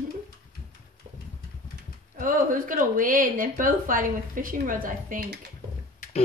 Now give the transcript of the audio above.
Oh, who's gonna win? They're both fighting with fishing rods, I think.